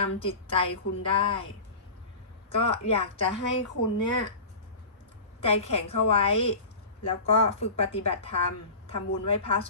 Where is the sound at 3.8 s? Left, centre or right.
Left.